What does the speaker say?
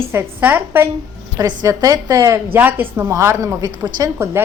Місяць серпень присвятити якісному гарному відпочинку для